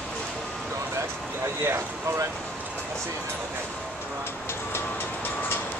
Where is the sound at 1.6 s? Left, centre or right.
Right.